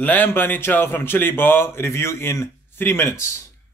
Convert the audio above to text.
Lamb Bunny Chow from Chili Bar, review in 3 minutes.